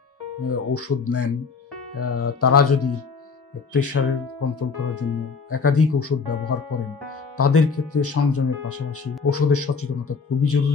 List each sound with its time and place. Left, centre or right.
0.4 s speech: left